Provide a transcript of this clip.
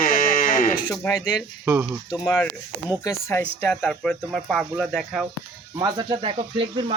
দর্শক ভাইদের তোমার মুখের সাইজটা, তারপরে তোমার পাগুলা দেখাও, মাজাটা দেখো, ফ্লেকভির।